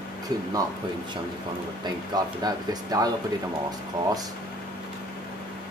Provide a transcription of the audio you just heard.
Could not play in the Champions League final, but thank God for that because that put it on of course.